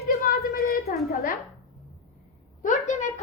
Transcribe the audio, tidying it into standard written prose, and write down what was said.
Şimdi malzemeleri tanıtalım. 4 yemek